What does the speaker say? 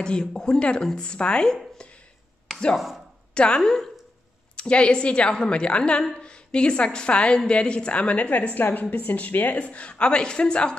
Die 102. So, dann, ja, ihr seht ja auch nochmal die anderen. Wie gesagt, feilen werde ich jetzt einmal nicht, weil das, glaube ich, ein bisschen schwer ist. Aber ich finde es auch